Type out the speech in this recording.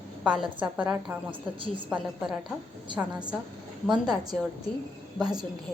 पालकचा पराठा, मस्त चीज पालक पराठा छान असा मंद आचेवरती भाजून घ्यायचा.